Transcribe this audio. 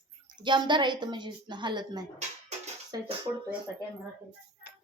जामदार आहे इथं, म्हणजे हालत नाही. इथं पडतोय असा कॅमेरा.